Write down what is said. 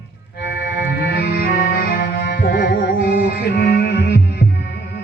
போகின்.